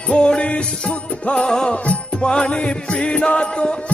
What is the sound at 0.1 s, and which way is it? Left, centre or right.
Music, left.